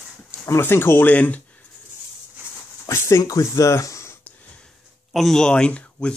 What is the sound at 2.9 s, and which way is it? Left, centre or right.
Speech, left.